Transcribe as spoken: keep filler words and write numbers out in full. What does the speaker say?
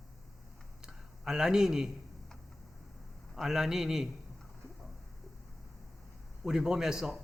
알라닌이 알라닌이 우리 몸에서.